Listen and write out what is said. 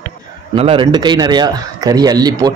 நல்லா 2 கை நிறையா கறி அள்ளி போட்டு.